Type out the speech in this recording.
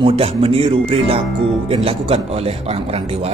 Mudah meniru perilaku yang dilakukan oleh orang-orang dewasa.